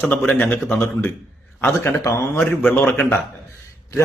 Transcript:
തമ്പുരാൻ ഞങ്ങൾക്ക് തന്നിട്ടുണ്ട്. അത് കണ്ടിട്ട് ആരും വെള്ളം ഇറക്കണ്ട.